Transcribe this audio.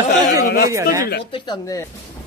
に見えるよね。持ってきたんで。